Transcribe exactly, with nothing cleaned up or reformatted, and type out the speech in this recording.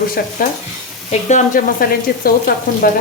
शकता. एकदा आमच्या मसाल्यांची चव चाखून बघा.